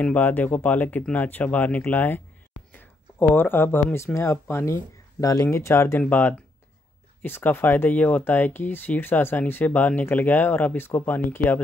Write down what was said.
दिन बाद देखो पालक कितना अच्छा बाहर निकला है। और अब हम इसमें अब पानी डालेंगे 4 दिन बाद। इसका फ़ायदा ये होता है कि सीड्स आसानी से बाहर निकल गया है और अब इसको पानी की आवश्यकता।